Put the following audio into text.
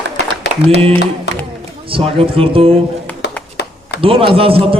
मी स्वागत करतो. 2017.